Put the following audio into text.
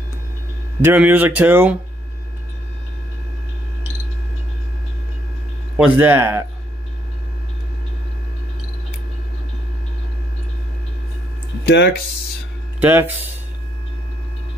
Different music too. What's that? Dex. Dex.